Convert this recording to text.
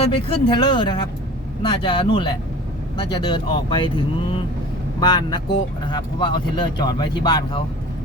ดินไปขึ้นเทรลเลอร์นะครับ น่าจะนู่นแหละ น่าจะเดินออกไปถึง บ้านนักโกะนะครับ เพราะว่าเอาเทรลเลอร์จอดไว้ที่บ้านเขา